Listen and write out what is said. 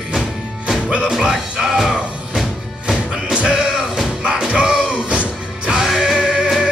With a black dog until my ghost dies.